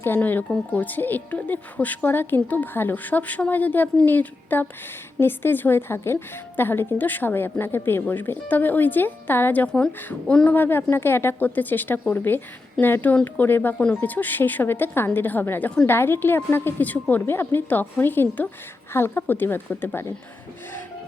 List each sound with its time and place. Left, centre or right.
0.0 s a woman's voice: left
10.5 s speech: left
13.7 s speech: centre
14.0 s a woman's voice: left